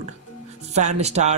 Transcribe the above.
Fan star.